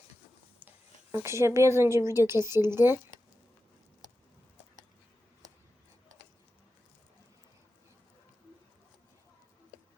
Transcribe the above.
Arkadaşlar, biraz önce video kesildi.